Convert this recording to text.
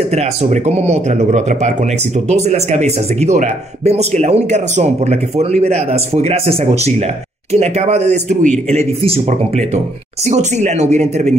Atrás sobre cómo Mothra logró atrapar con éxito dos de las cabezas de Ghidorah, vemos que la única razón por la que fueron liberadas fue gracias a Godzilla, quien acaba de destruir el edificio por completo. Si Godzilla no hubiera intervenido